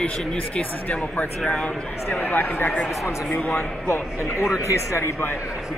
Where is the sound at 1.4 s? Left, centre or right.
Centre.